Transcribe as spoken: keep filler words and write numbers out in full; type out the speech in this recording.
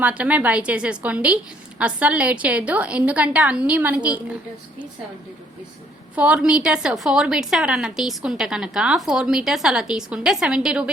మాత్రమే బై చేసేసుకోండి. అస్సలు లేట్ చేయొద్దు, ఎందుకంటే అన్నీ మనకి మీటర్స్ కి seventy rupees. Four meters, four bits ఎవరన్నా తీసుకుంటే కనుక, ఫోర్ మీటర్స్ అలా తీసుకుంటే సెవెంటీ రూపీస్.